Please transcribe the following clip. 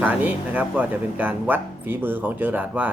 ขานี้นะครับก็จะเป็นการวัดฝีมือของเจอราร์ดว่า